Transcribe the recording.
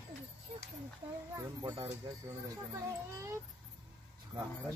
சிவன் போட்டா இருக்க, சிவனுக்கு வைக்கணும்.